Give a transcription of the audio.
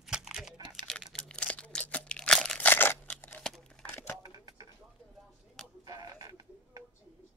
Dead.